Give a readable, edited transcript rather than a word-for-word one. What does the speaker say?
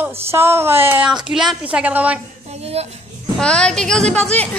Sort en reculant, puis c'est à 80. Ok, go, c'est parti!